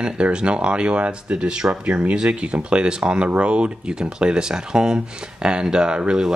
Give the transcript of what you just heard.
There is no audio ads to disrupt your music. You can play this on the road, you can play this at home, and I really